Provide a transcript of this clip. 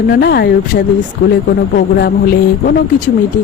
না রূপসাদের স্কুলে কোনো প্রোগ্রাম হলে, কোনো কিছু মিটিং।